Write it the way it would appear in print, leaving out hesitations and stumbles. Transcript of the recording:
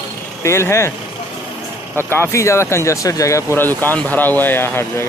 तेल है और काफ़ी ज़्यादा कंजस्टेड जगह है, पूरा दुकान भरा हुआ है यार हर जगह।